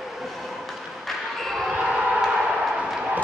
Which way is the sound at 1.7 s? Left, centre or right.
Centre.